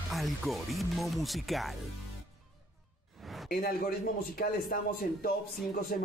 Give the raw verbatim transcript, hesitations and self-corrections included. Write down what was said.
Algoritmo musical. En Algoritmo Musical estamos en Top cinco semanas.